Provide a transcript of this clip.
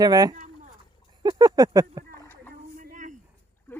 ช่ไหม